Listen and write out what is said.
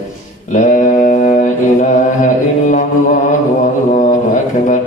La ilaha illallah wallahu akbar.